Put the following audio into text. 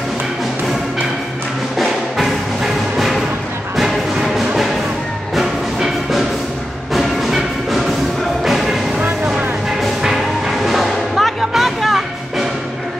Maga, maga!